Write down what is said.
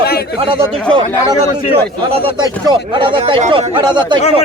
8200, 8200, 8400, 8400, 8400।